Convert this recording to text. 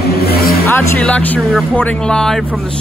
Archie Luxury reporting live from the